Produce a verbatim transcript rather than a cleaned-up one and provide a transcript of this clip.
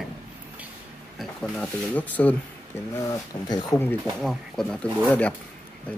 Đấy, còn là từ nước sơn đến tổng thể khung thì cũng còn là tương đối là đẹp. Đây.